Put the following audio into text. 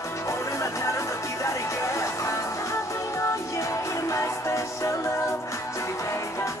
오늘만 하루 더 기다릴게. 너의 이름 my special love. 저기 태양.